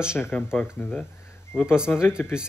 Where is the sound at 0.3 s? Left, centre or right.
Left.